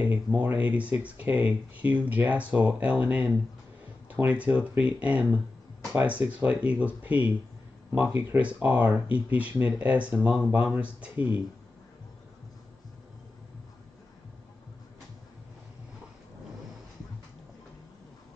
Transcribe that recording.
More 86K, Hugh Jassel L and N, 2203 M, 56 Flight Eagles P, Maki Chris R, EP Schmid S, and Long Bombers T.